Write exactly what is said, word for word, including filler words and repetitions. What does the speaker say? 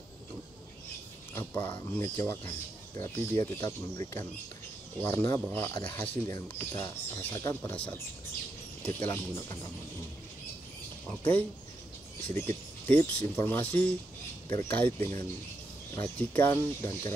apa mengecewakan, tetapi dia tetap memberikan warna bahwa ada hasil yang kita rasakan pada saat setelah menggunakan ramuan ini. Oke, sedikit tips informasi terkait dengan racikan dan cara.